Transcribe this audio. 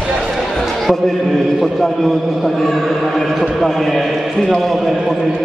Po tym spotkaniu zostanie rozegrane spotkanie finałowe pomiędzy